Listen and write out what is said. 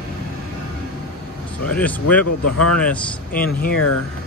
So I just wiggled the harness in here.